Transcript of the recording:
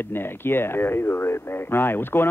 Redneck, yeah. Yeah, he's a redneck. Right. What's going